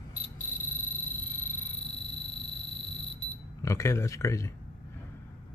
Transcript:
Okay, that's crazy.